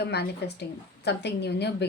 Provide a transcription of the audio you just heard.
Manifesting something new, new.